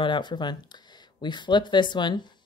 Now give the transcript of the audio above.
It out for fun. We flip this one.